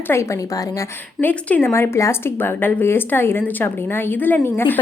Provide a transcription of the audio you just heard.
Try பண்ணி பாருங்கள். Next இந்த மாதிரி பிளாஸ்டிக் பாட்டில் வேஸ்ட்டாக இருந்துச்சு அப்படின்னா இதில் நீங்கள் இப்போ